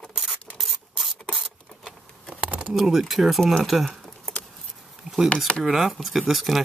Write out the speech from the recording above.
A little bit careful not to completely screw it up. Let's get this connected.